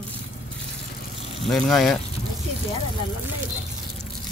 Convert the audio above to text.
Lên ngay ấy. Nó xịt bé là nó lên đấy.